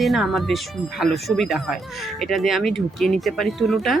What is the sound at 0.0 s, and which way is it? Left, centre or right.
Speech, centre.